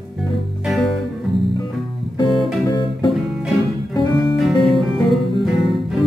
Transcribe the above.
(no speech)